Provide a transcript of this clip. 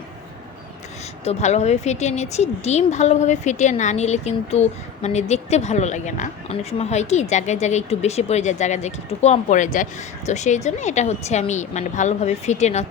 তো ভালোভাবে ফেটিয়ে নিচ্ছি। ডিম ভালোভাবে ফেটিয়ে না নিলে কিন্তু মানে দেখতে ভালো লাগে না। অনেক সময় হয় কি জায়গায় জায়গায় একটু বেশি পড়ে যায়, জায়গায় জায়গায় একটু কম পড়ে যায়। তো সেই জন্য এটা হচ্ছে আমি মানে ভালোভাবে ফেটিয়ে নেওয়ার।